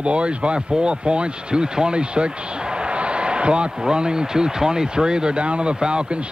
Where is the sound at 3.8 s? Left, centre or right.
Centre.